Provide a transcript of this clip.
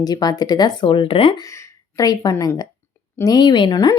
செஞ்சு பார்த்துட்டு தான் சொல்கிறேன். ட்ரை பண்ணுங்கள். நெய் வேணும்னா.